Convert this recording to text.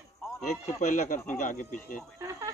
एक से पहला करते हैं आगे पीछे।